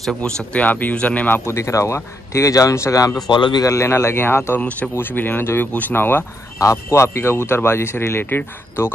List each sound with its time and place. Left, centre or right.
0.2 s a man's voice: centre
1.5 s a man's voice: left
3.3 s a man's voice: left
3.6 s speech: left
4.6 s a man's voice: left
6.6 s speech: left